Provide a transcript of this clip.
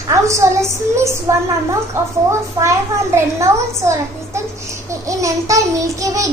Our solar system is one among of over 500 known solar systems in entire Milky Way.